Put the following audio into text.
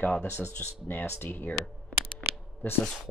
God, this is just nasty here. This is